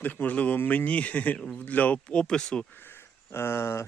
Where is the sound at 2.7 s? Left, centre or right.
Left.